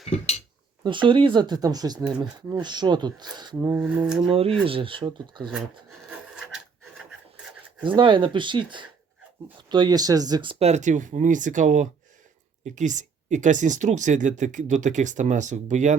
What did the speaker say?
Ну що, різати там щось ними? Ну що тут? Ну воно ріже, що тут казати? Не знаю, напишіть, хто є ще з експертів. Мені цікаво, якась інструкція до таких стамесок, бо я